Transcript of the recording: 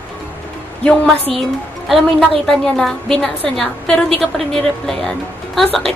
Yung masin, alam mo yung nakita niya na, binasa niya, pero hindi ka pa rin nireplyan. Ang sakit.